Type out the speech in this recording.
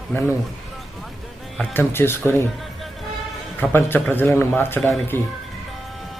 నన్ను అర్థం చేసుకొని ప్రపంచ ప్రజలను మార్చడానికి.